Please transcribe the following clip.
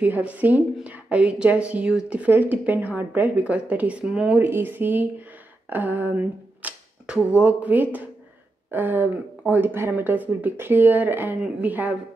You have seen, I just use the felt tip pen hard brush because that is more easy to work with. All the parameters will be clear and we have